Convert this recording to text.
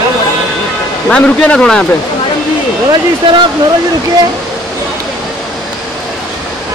Ma'am रुकिए ना थोड़ा यहाँ पे। नोरा जी इस तरफ, नोरा जी रुकिए।